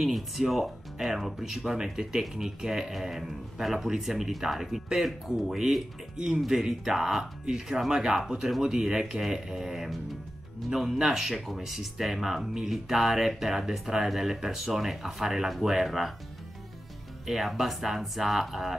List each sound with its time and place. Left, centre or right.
0.0 s speech: centre
17.3 s speech: centre